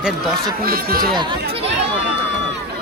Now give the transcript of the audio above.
দর্শক কিন্তু পিছিয়ে যাচ্ছে।